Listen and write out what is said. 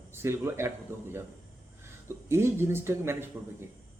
সেলগুলো অ্যাড হতে হতে যাবে। তো এই জিনিসটাকে ম্যানেজ করবে কে?